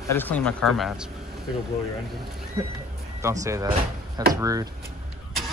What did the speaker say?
I just cleaned my car mats. It'll blow your engine. Don't say that. That's rude.